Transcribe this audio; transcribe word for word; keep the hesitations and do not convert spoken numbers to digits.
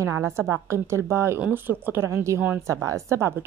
على سبعة قيمة ال pi، ونص القطر عندي هون سبعة، السبعة.